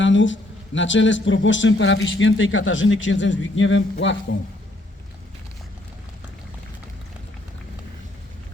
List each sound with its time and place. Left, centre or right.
0.0 s speech: left